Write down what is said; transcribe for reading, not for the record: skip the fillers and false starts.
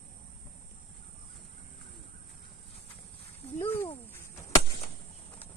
Blue.